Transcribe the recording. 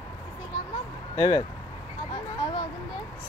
Instagram'dan mı? Evet. Adı ne? Abi adın ne?